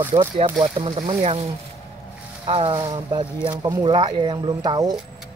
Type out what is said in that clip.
Dot ya, buat teman-teman yang bagi yang pemula ya, yang belum tahu.